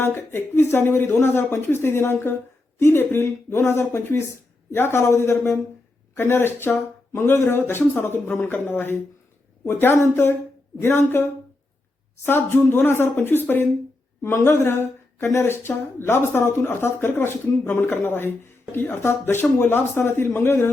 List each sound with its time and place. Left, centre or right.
0.0 s speech: left